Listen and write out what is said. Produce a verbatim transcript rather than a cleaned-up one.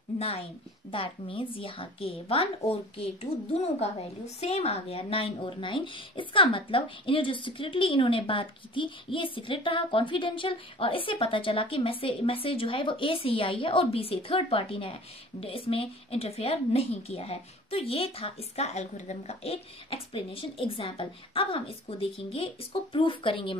nine. That means यहाँ के one और के टू दोनों का वैल्यू सेम आ गया, नाइन और नाइन। इसका मतलब इन्हें जो सीक्रेटली इन्होंने बात की थी ये सीक्रेट रहा, कॉन्फिडेंशियल, और इससे पता चला कि मैसेज मैसेज जो है वो ए से ही आई है और बी से, थर्ड पार्टी ने इसमें इंटरफेयर नहीं किया है। तो ये था इसका एल्गोरिथम का एक एक्सप्लेनेशन एग्जाम्पल। अब हम इसको देखेंगे, इसको प्रूफ करेंगे।